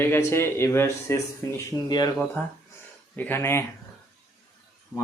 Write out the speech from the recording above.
হয়ে গেছে, এবার শেষ ফিনিশিং দেওয়ার কথা। এখানে।